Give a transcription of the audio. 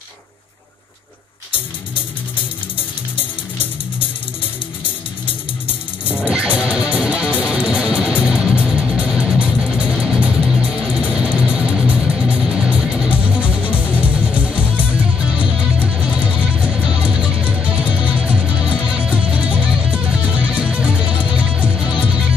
(no speech)